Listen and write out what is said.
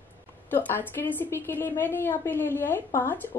तो आज के रेसिपी के लिए मैंने यहाँ पे ले लिया है 5।